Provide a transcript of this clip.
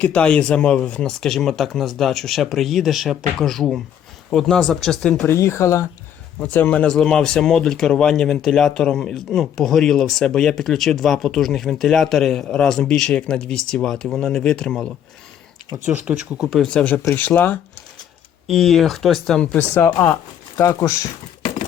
Китаї замовив, скажімо так, на здачу. Ще приїде, ще покажу. Одна запчастин приїхала. Оце в мене зламався модуль керування вентилятором. Ну, погоріло все, бо я підключив два потужних вентилятори разом більше як на 200 Вт, і воно не витримало. Оцю штучку купив, це вже прийшла. І хтось там писав. А, також.